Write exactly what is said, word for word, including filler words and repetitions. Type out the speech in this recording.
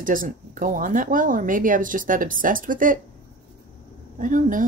It doesn't go on that well, or maybe I was just that obsessed with it. I don't know.